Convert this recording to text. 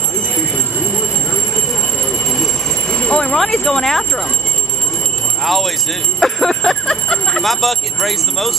Oh, and Ronnie's going after him. I always do. My bucket raised the most.